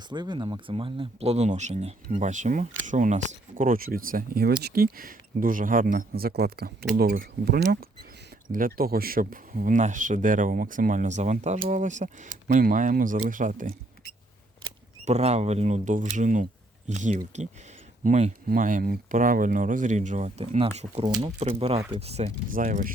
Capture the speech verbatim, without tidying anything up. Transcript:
Сливи на максимальне плодоношення. Бачимо, що у нас вкорочуються гілочки, дуже гарна закладка плодових бруньок. Для того, щоб в наше дерево максимально завантажувалося, ми маємо залишати правильну довжину гілки. Ми маємо правильно розріджувати нашу крону, прибирати все зайве,